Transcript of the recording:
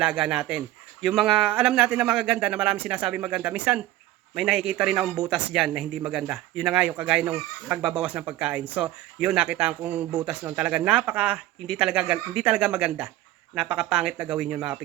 Alaga natin. Yung mga alam natin na magaganda, na marami sinasabi maganda, minsan may nakikita rin akong butas diyan na hindi maganda. Yun na nga yung kagaya ng pagbabawas ng pagkain. So, yun, nakita kong butas noon talaga hindi talaga maganda. Napakapangit na gawin yun, mga.